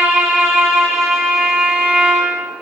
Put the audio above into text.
(no speech)